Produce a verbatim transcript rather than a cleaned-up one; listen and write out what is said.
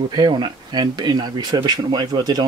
Repair on it, and you know, refurbishment and whatever I did on.